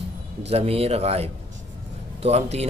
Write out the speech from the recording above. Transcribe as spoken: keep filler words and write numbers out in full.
ज़मीर गायब। तो हम तीनों।